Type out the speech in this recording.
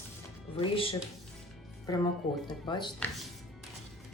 Вийшов прямокутник, бачите?